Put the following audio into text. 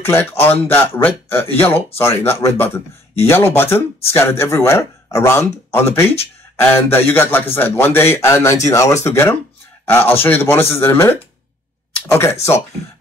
Click on that red, yellow, sorry, not red button, yellow button scattered everywhere around on the page. And you got, like I said, 1 day and 19 hours to get them. I'll show you the bonuses in a minute. Okay, so.